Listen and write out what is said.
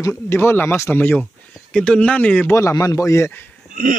di pho lama snam mai ou. Kintu nang ni bo lama ni baoh ye